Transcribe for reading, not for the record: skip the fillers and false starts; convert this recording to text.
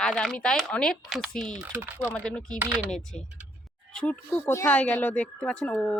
আজ আমি তাই অনেক খুশি, ছুটকু আমার জন্য কিবি এনেছে। ছুটকু কোথায় গেল দেখতে পাচ্ছেন? ও।